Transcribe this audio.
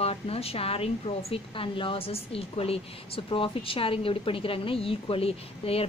Partner sharing profit and losses equally. So profit sharing எப்படி பண்ணிக்கிறாங்கன்னா equally. Their.